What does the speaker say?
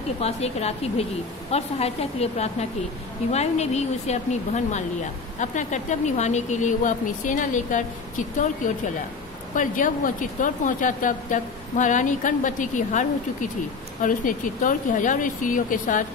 के पास एक राखी भेजी और सहायता के लिए प्रार्थना की। हुमायूं ने भी उसे अपनी बहन मान लिया। अपना कर्तव्य निभाने के लिए वह अपनी सेना लेकर चित्तौड़ की ओर चला। पर जब वह चित्तौड़ पहुंचा तब तक महारानी कर्णवती की हार हो चुकी थी और उसने चित्तौड़ की हजारों स्त्रियों के साथ।